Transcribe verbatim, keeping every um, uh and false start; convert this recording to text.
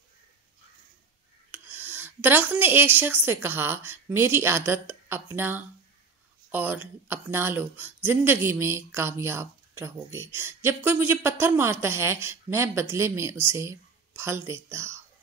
दरख्त ने एक शख्स से कहा, मेरी आदत अपना और अपना लो, ज़िंदगी में कामयाब रहोगे। जब कोई मुझे पत्थर मारता है, मैं बदले में उसे फल देता।